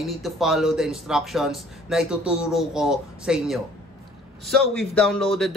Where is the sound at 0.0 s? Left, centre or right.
Centre.